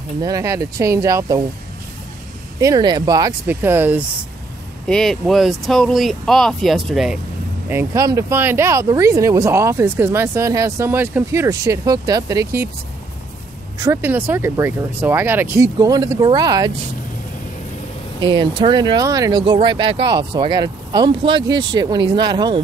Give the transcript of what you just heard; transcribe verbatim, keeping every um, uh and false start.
And then I had to change out the internet box because it was totally off yesterday. And come to find out, the reason it was off is 'cause my son has so much computer shit hooked up that it keeps tripping the circuit breaker. So I gotta keep going to the garage and turning it on, and it'll go right back off. So I gotta unplug his shit when he's not home.